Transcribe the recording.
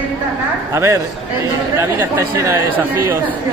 A ver, la vida está llena de desafíos.